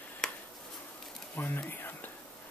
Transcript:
One and